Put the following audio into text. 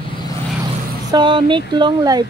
So, make long life.